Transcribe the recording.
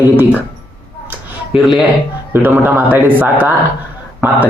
ಆಗೈತಿ ಈಗ. ಇರಲಿ, ಇಟೋ ಮಟ ಮಾತಾಡಿದ್ ಸಾಕ. ಮತ್ತೆ.